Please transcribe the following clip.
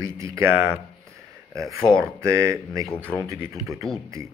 Critica forte nei confronti di tutto e tutti.